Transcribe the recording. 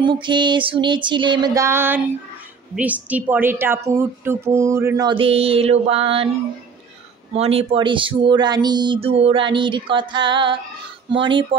মুখে শুনেছিলেম গান, বৃষ্টি পড়ে টাপুর টুপুর নদে এলো বান। মনে পড়ে সুয়োরানী দুয়োরানীর কথা, মনে।